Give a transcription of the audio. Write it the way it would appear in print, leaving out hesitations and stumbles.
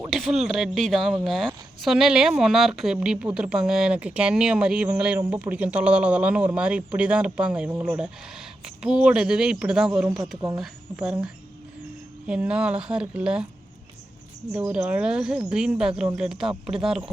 Beautiful Reddy தான் அவங்க. சொன்னேன் இல்லையா, மொனார்க்கு எப்படி பூத்துருப்பாங்க. எனக்கு கேன்யோ மாதிரி இவங்களே ரொம்ப பிடிக்கும். தொலை தொலை தொலைன்னு ஒரு மாதிரி இப்படி தான் இருப்பாங்க. இவங்களோட பூவோட இதுவே இப்படி தான் வரும், பார்த்துக்கோங்க. பாருங்கள் என்ன அழகாக இருக்குல்ல. இந்த ஒரு அழகு க்ரீன் பேக்ரவுண்டில் எடுத்தால் அப்படி தான் இருக்கும்.